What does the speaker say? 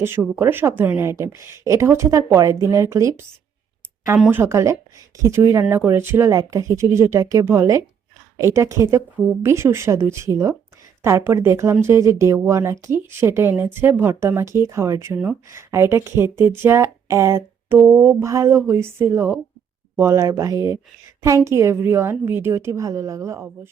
শুরু করে সব ধরনের আইটেম। এটা হচ্ছে তার পরের দিনের ক্লিপস। আম্মু সকালে খিচুড়ি রান্না করেছিল, ল্যাটকা খিচুড়ি যেটাকে বলে। এটা খেতে খুবই সুস্বাদু ছিল। তারপর দেখলাম যে ডেওয়া নাকি সেটা এনেছে ভর্তা মাখিয়ে খাওয়ার জন্য। আর এটা খেতে যা এত ভালো হয়েছিল বলার বাহিরে। Thank you everyone. ভিডিওটি ভালো লাগলো অবশ্যই।